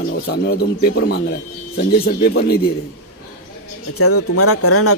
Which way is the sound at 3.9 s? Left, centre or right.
Left.